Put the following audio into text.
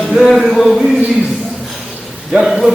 Дерево виріс, як.